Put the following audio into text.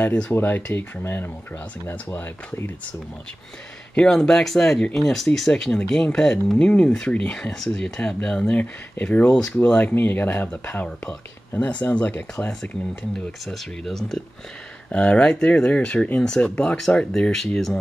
That is what I take from Animal Crossing. That's why I played it so much. Here on the backside, your NFC section of the gamepad, new 3DS as you tap down there. If you're old school like me, you gotta have the PowerPuck. And that sounds like a classic Nintendo accessory, doesn't it? Right there, there's her inset box art. There she is.